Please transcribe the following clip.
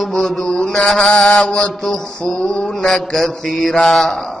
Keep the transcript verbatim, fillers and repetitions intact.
تبدونها وتخفون كثيرا.